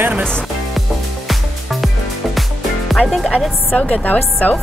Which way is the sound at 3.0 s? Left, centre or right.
Centre.